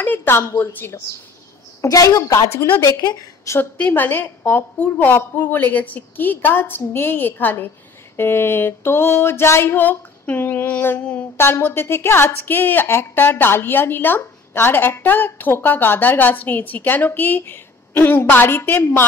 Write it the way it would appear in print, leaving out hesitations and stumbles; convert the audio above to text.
অনেক দাম বলছিল। যাই হোক, গাছগুলো দেখে সত্যি মানে অপূর্ব অপূর্ব লেগেছে, কি গাছ নেই এখানে। তো যাই হোক, তার মধ্যে থেকে আজকে একটা ডালিয়া নিলাম আর একটা থোকা গাঁদার গাছ নিয়েছি, কেন কি বাড়িতে।